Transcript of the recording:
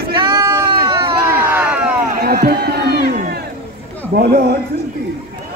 ଆପଣମାନେ ଭଲ ଅଛନ୍ତି?